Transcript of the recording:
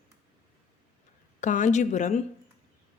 Kanchipuram.